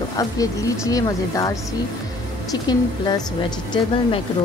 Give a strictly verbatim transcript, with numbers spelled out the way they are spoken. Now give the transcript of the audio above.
तो अब ये लीजिए मज़ेदार सी chicken plus vegetable macaroni.